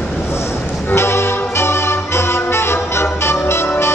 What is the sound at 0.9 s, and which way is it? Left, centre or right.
Music, left.